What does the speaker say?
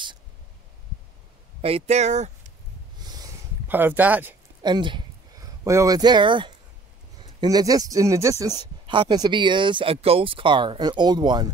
Right there. Part of that. And way over there, in the distance, happens to be is a ghost car, an old one.